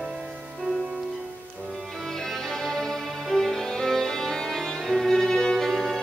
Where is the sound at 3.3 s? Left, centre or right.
Centre.